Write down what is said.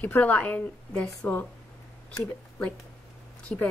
You put a lot in, this will keep it